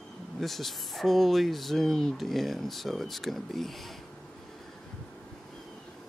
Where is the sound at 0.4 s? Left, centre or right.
Centre.